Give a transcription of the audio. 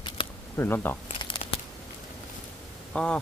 これなんだ？あ。